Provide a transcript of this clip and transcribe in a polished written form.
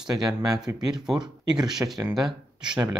üstəgəl mənfi 1 vur y şəklində düşünə bilərik.